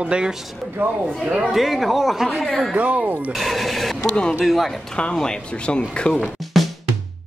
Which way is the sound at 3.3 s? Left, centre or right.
Centre.